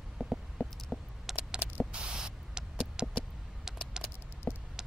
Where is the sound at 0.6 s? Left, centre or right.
Left.